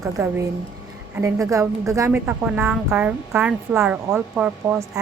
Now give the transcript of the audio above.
Gagawin. And then gagamit ako ng corn flour, all-purpose.